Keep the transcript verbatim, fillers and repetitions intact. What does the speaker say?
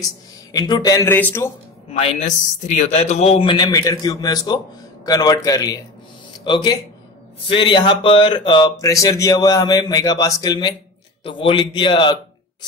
Into ten raise to minus three होता है, तो वो मैंने मीटर क्यूब में उसको कन्वर्ट कर लिया है। ओके, फिर यहाँ पर प्रेशर दिया हुआ है हमें मेगा पास्कल में, तो वो लिख दिया।